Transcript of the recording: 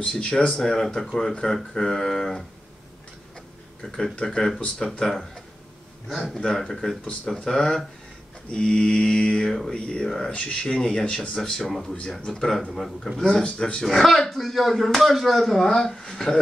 Сейчас, наверное, такое, как какая-то такая пустота. Да? Да, какая-то пустота. И ощущение, я сейчас за все могу взять. Вот правда могу, как бы за все. Как ты, елки, вот же оно, а?